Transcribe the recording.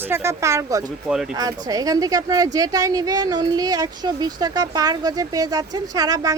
টাকা পার গজ। খুবই কোয়ালিটি। আচ্ছা, এখান থেকে আপনারা যেটাই নেবেন অনলি 120 টাকা পার গজে পেয়ে যাচ্ছেন সারা।